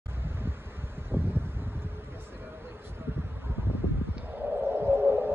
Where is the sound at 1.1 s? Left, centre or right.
Right.